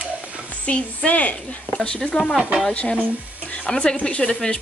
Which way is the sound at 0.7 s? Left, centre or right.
Left.